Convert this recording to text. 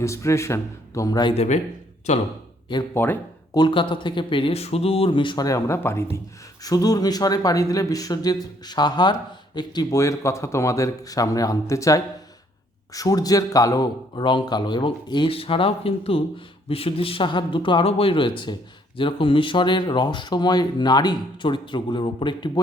Inspiration তোমরাই দেবে। চলো এরপরে কলকাতা থেকে পেরিয়ে সুদূর মিশরে আমরা পাড়ি দিই। সুদূর মিশরে পাড়ি দিলে বিশ্বজিৎ সাহার একটি বইয়ের কথা তোমাদের সামনে আনতে চাই, সূর্যের কালো রং কালো। এবং এছাড়াও কিন্তু বিশ্বজিৎ সাহার দুটো আরও বই রয়েছে, যেরকম মিশরের রহস্যময় নারী চরিত্রগুলোর ওপর একটি বই।